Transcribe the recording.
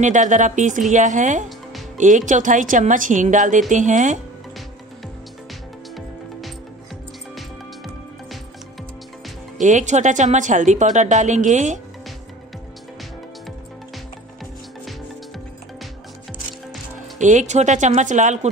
हमने दरदरा पीस लिया है। 1/4 चम्मच हींग डाल देते हैं। 1 छोटा चम्मच हल्दी पाउडर डालेंगे। 1 छोटा चम्मच लाल।